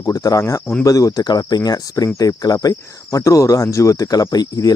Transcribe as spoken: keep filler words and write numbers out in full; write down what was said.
கொடுத்துறாங்க. ஒன்பது கொத்து கலப்பைங்க, ஸ்ப்ரிங் டைப் கலப்பை மற்றும் ஒரு அஞ்சு கொத்து கலப்பை. இது.